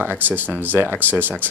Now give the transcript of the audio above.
Axis and Z axis,